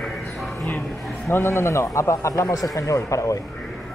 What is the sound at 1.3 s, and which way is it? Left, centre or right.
A man's voice, left.